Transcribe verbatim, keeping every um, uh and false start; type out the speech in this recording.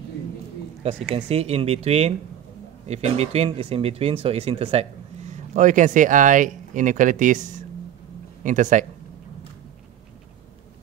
Because you can see in between, if in between, it's in between, so it's intersect. Or you can say I, inequalities, intersect.